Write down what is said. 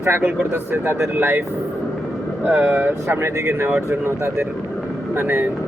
Struggle করতেছে তাদের life সামনের দিকে নেওয়ার জন্য, তাদের মানে।